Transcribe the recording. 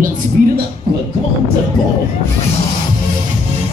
Let's speed it up. Come on, tempo.